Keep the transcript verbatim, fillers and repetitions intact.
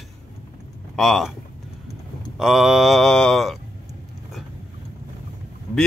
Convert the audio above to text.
Ah. Uh, B.